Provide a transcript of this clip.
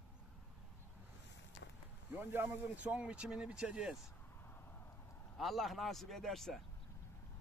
Yoncamızın son biçimini biçeceğiz. Allah nasip ederse.